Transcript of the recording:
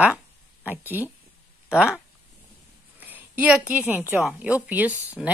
Aqui, tá? E aqui, gente, ó, eu fiz, né?